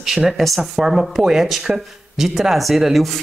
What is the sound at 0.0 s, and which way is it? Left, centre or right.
Speech, centre.